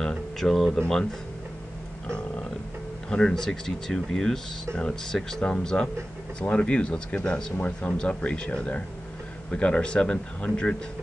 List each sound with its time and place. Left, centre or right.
0.0 s a sound: centre
0.7 s speech: centre
2.0 s speech: centre
5.4 s speech: centre